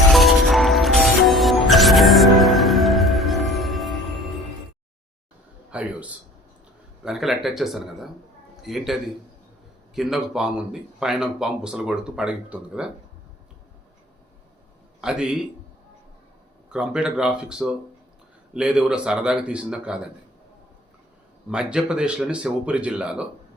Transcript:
High views, వెనకాల attach చేశాను కదా, ఏంటది? కింద ఒక పాము ఉంది, పైన ఒక పాము బుసలు కొడుతూ పడగిప్పుతుంది కదా. అది కంప్యూటర్ గ్రాఫిక్స్ లేదా ఎవరో సరదాగా తీసిందో కాదండి. మధ్యప్రదేశ్లోని శివపురి జిల్లాలో.